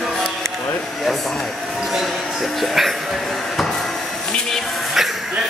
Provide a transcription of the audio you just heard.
What? Bye.